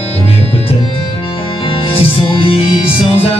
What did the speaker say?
Les murs peut-être se sont dit sans.